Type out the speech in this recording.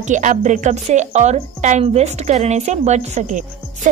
कि आप ब्रेकअप से और टाइम वेस्ट करने से बच सके।